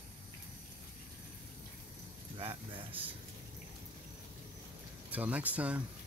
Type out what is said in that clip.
That mess. Till next time.